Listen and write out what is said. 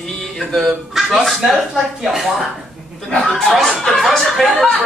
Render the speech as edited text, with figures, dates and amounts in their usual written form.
The trust Smells like Tijuana. The trust papers.